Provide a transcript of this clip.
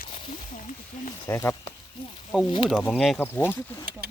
ใช่ครับ โอ้ยดอกบางไงครับผม